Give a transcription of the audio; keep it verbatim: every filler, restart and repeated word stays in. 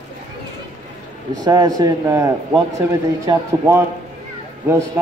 It says in uh, First Timothy chapter one, verse